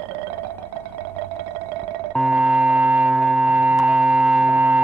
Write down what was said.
(no speech)